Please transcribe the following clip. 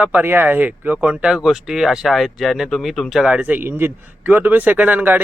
पर्याय आहे किंवा कोणत्या गोष्टी अशा आहेत ज्याने तुम्ही तुमच्या गाडीचे इंजिन किंवा तुम्ही सेकंड हँड गाडी.